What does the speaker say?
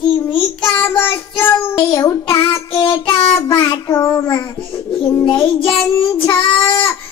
तिमी कहाँ बस्छौ? एउटा केटा बाटोमा हिँड्दै जान्छ।